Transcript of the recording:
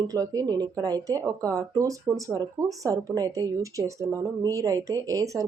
దీంట్లోకి నేను ఇక్కడ అయితే ఒక 2 స్పూన్స్ వరకు సరుపునైతే యూజ్ చేస్తున్నాను. మీరైతే ఏ సరుపు